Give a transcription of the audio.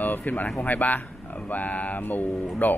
Phiên bản 2023 và màu đỏ.